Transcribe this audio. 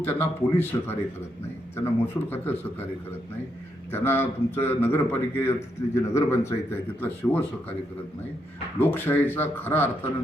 त्यांना पोलीस सहकार्य करत नाही, त्यांना महसूल खातं सहकार्य करत नाही, त्यांना तुमचं नगरपालिकेतली जी नगरपंचायत आहे तिथला शिव सहकार्य करत नाही. लोकशाहीचा खरा अर्थानं.